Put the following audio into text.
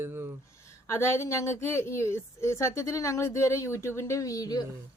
അതായത് ഞങ്ങൾക്ക് സത്യത്തിൽ ഞങ്ങൾ ഇതുവരെ യൂട്യൂബിന്റെ വീഡിയോ.